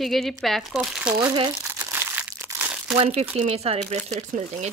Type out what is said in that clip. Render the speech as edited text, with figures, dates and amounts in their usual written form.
ठीक है जी, pack of 4 है, 150 में सारे ब्रेसलेट्स मिल जाएंगे।